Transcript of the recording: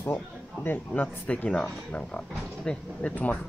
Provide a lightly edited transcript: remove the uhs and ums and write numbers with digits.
で、ナッツ的な、なんか、で、トマト。